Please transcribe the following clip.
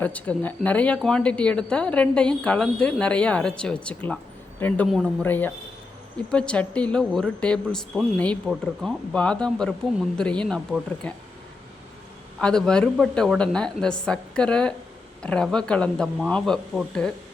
அரைச்சிக்கோங்க. நிறையா குவான்டிட்டி எடுத்தால் ரெண்டையும் கலந்து நிறையா அரைச்சி வச்சுக்கலாம், 2-3 முறையாக. இப்போ சட்டியில் 1 டேபிள் ஸ்பூன் நெய் போட்டிருக்கோம். பாதாம் பருப்பும் முந்திரியும் நான் போட்டிருக்கேன். அது வறுபட்ட உடனே இந்த சர்க்கரை ரவை கலந்த மாவை போட்டு.